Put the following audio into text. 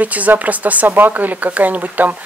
Запросто собака или какая-нибудь там.